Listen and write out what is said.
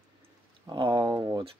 Вот.